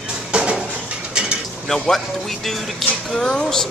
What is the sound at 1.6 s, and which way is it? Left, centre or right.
Speech, centre.